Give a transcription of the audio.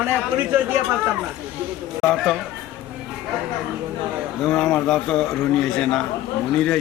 মানে পরিচয় দিয়ে পারতাম না। দাঁত যেমন আমার দাঁত রনি হয়েছে না, মনির।